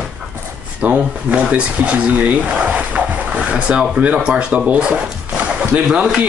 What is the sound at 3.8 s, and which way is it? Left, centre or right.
Speech, centre.